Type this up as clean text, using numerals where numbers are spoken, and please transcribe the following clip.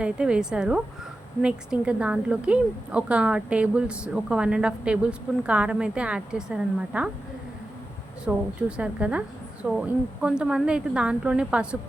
అయితే వేశారు. నెక్స్ట్ ఇంకా దాంట్లోకి ఒక 1.5 టేబుల్ స్పూన్ కారం అయితే యాడ్ చేశారనమాట. సో చూసారు కదా. సో ఇంకొంతమంది అయితే దాంట్లోనే పసుపు.